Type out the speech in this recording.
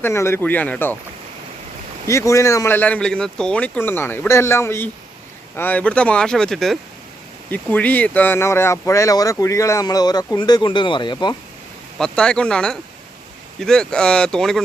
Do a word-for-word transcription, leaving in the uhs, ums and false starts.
തന്നെയുള്ളൊരു കുഴിയാണ് കേട്ടോ. ഈ കുഴിനെ നമ്മളെല്ലാവരും വിളിക്കുന്നത് തോണിക്കുണ്ടെന്നാണ്. ഇവിടെ എല്ലാം ഈ ആ, ഇവിടുത്തെ ഭാഷ വെച്ചിട്ട് ഈ കുഴി, എന്നാ പറയുക, പുഴയിലെ ഓരോ കുഴികളെ നമ്മൾ ഓരോ കുണ്ട് കുണ്ട് എന്ന് പറയും. അപ്പോൾ പത്തായക്കുണ്ടാണ് ഇത്, ആ, തോണിക്കുണ്ട്.